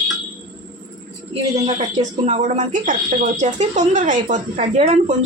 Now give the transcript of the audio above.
ఈ విధంగా కట్ చేసుకున్నా కూడా మనకి కరెక్ట్గా వచ్చేస్తే తొందరగా అయిపోతుంది. కట్ చేయడానికి కొంచెం.